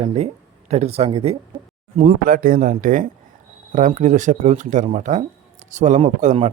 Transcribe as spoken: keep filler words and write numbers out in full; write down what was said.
అండి title song ఇది. Movie plot ఏంటంటే రామ్కి నిరోష ప్రేమించుకుంటారనమాట. సో వాళ్ళమ్మ ఒప్పుకోదనమాట.